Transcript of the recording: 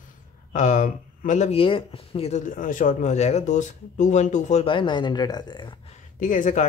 मतलब ये तो शॉर्ट में हो जाएगा, 2124 बाय 900 आ जाएगा, ठीक है। इसे काट।